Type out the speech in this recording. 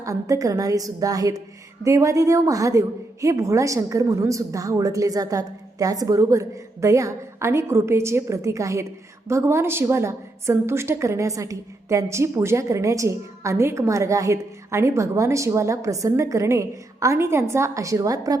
अंत करणारे सुद्धा आहेत. देवादिदेव महादेव हे भोळा शंकर म्हणून सुद्धा ओळखले जातात. त्याचबरोबर दया आणि कृपेचे प्रतीक आहेत. भगवान शिवाला संतुष्ट करण्यासाठी त्यांची पूजा करण्याचे अनेक मार्ग आहेत आणि भगवान शिवाला प्रसन्न करणे आणि त्यांचा आशीर्वाद प्राप्त.